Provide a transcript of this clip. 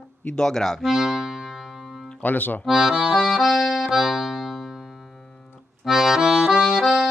E Dó grave. Olha só.